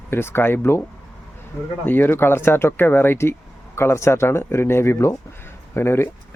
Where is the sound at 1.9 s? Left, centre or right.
Left.